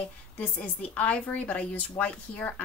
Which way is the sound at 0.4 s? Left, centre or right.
Left.